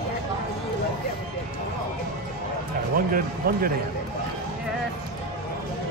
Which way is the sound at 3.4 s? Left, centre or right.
Right.